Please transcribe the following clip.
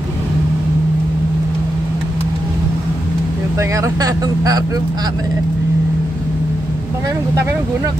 Yo tengah rupane. Tapi mengguno.